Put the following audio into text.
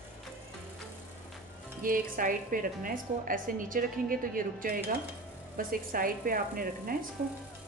ये एक साइड पे रखना है इसको, ऐसे नीचे रखेंगे तो ये रुक जाएगा, बस एक साइड पे आपने रखना है इसको।